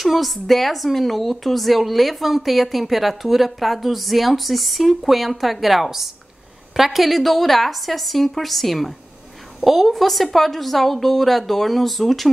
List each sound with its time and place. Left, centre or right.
0.0 s speech: centre